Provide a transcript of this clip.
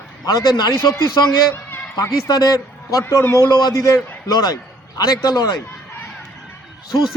ভারতের নারী শক্তির সঙ্গে পাকিস্তানের কট্টর মৌলবাদীদের লড়াই, আরেকটা লড়াই।